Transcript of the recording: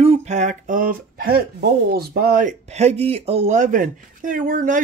2-pack of pet bowls by PEGI 11. They were nice.